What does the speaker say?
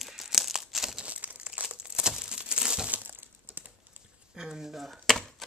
And